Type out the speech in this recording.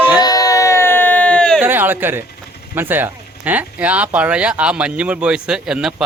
ഇത്രയും ആൾക്കാർ മനസ്സിലായോ? ആ പഴയ ആ മഞ്ഞുമ്മൽ ബോയ്സ് എന്ന്.